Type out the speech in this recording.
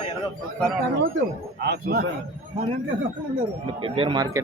Pebbair market.